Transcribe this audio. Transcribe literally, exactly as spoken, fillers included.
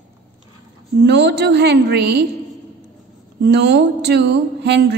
No to Henry, no to Henry.